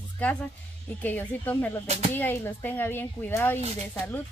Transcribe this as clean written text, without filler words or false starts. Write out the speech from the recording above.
Sus casas y que Diosito me los bendiga y los tenga bien cuidados y de salud.